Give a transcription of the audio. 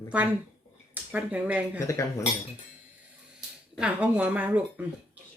ฟันแข็งแรงค่ะ มาตรการหัวหน่อย อ่ะเอาหัวมาลูก